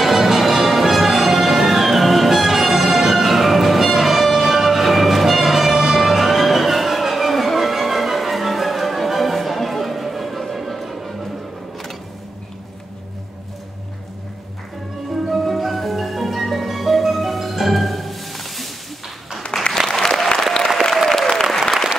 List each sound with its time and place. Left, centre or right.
0.0 s music: centre
15.1 s music: centre
19.5 s applause: left
20.9 s applause: centre